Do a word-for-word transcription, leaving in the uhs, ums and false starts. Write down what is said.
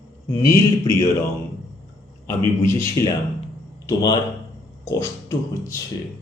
নীল প্রিয় রং। আমি বুঝেছিলাম তোমার কষ্ট হচ্ছে।